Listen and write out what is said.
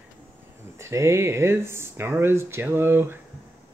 And today is Nora's Jello.